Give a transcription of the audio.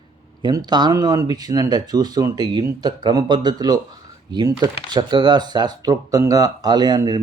ఎంత ఆనందం అనిపించిందంటే చూస్తూ ఉంటే, ఇంత క్రమ పద్ధతిలో ఇంత చక్కగా శాస్త్రోక్తంగా ఆలయాన్ని.